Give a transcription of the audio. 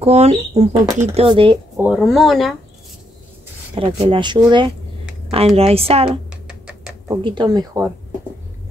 Con un poquito de hormona para que la ayude a enraizar un poquito mejor.